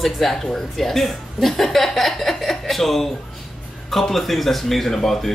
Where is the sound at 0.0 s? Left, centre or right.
Centre.